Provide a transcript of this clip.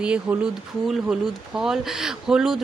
দিয়ে হলুদ ফুল, হলুদ ফল, হলুদ।